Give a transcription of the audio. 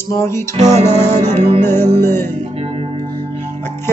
Margit.